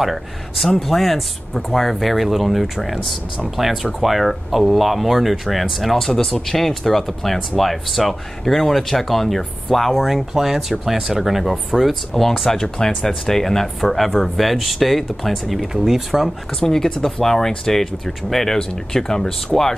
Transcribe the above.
Some plants require very little nutrients. Some plants require a lot more nutrients, and also this will change throughout the plant's life. So you're going to want to check on your flowering plants, your plants that are going to grow fruits, alongside your plants that stay in that forever veg state, the plants that you eat the leaves from. Because when you get to the flowering stage with your tomatoes and your cucumbers, squash,